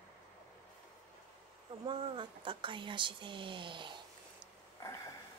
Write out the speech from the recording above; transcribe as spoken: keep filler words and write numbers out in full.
まあ、あったかい足で。